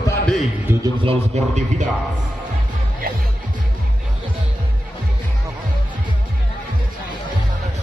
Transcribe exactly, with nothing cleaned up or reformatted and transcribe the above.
Tanding junjung selalu sportivitas.